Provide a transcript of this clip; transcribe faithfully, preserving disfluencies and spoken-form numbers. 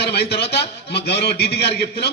అయిన తర్వాత మా గౌరవ డీటీ గారికి చెప్తున్నాం.